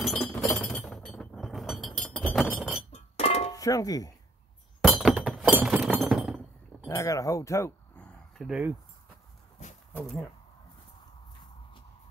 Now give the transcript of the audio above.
Chunky. Now I got a whole tote to do over here.